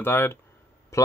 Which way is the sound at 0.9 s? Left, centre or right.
Left.